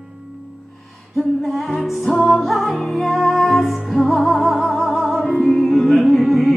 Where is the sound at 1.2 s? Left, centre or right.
Centre.